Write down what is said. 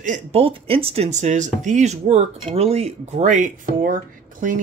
In both instances, these work really great for cleaning.